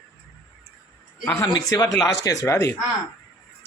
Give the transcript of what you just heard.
ఆహా, మిక్సీ పట్టి లాస్ట్ కేసుడా అది? ఆ.